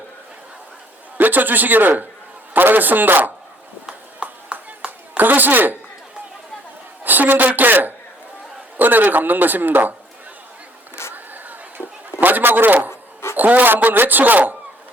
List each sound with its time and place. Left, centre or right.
1.2 s speech: right
3.8 s horse: right
5.1 s a woman's voice: right
7.0 s a woman's voice: right
11.0 s a sound: left
11.8 s a sound: left
12.2 s a man's voice: right